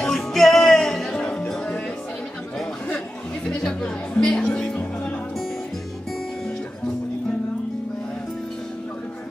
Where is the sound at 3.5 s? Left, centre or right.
Centre.